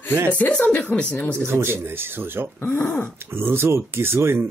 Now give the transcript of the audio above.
ね。 1300かもしれない、もしかしたら。かもしれないし、そうでしょ。ものすごく大きい、すごい。